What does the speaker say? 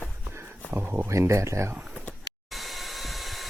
โอ้โห เห็นแดดแล้ว